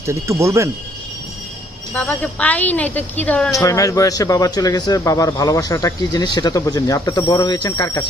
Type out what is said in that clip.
একটু বলবেন? বাবাকে পাই নাই তো কি ধরনের। 6 মাস বয়সে বাবা চলে গেছে, বাবার ভালোবাসাটা কি জিনিস সেটা তো বোঝেননি। আপনি তো বড় হয়েছেন কার কাছে?